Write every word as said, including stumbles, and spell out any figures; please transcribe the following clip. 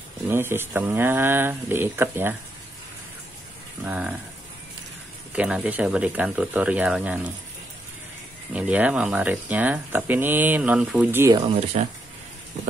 Ini sistemnya diikat ya. Nah, oke, nanti saya berikan tutorialnya nih. Ini dia mamaritnya, tapi ini non Fuji ya pemirsa.